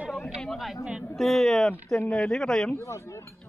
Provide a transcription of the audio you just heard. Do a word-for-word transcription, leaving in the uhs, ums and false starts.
Det, øh, den øh, ligger derhjemme.